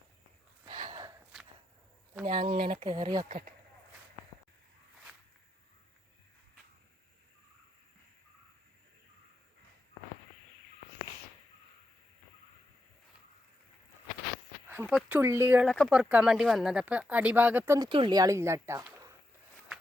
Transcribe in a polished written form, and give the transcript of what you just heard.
ഞാൻ അങ്ങനെ കയറി വെക്കട്ടെ. അപ്പോൾ ചുള്ളികളൊക്കെ പൊറുക്കാൻ വേണ്ടി വന്നത്. അപ്പോൾ അടിഭാഗത്തൊന്നും ചുള്ളികളില്ല കേട്ടോ.